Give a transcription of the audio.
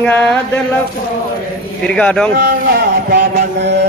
Pirga dong.